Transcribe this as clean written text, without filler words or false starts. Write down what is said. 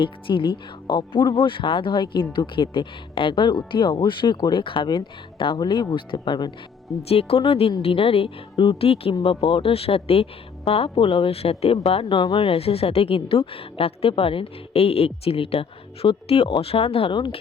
Egg chilli অপূর্ব স্বাদ হয় কিন্তু খেতে। একবার অতি অবশ্যই করে খাবেন, তাহলেই বুঝতে পারবেন। যে কোনো দিন ডিনারে রুটি কিংবা পরোটার সাথে বা পোলাওয়ের সাথে বা নর্মাল রাইসের সাথে কিন্তু রাখতে পারেন এই এগ চিলিটা। সত্যি অসাধারণ।